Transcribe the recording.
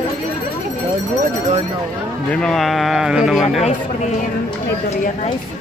Good or no? Hindi, mga ano naman din. Durian ice cream. May durian ice.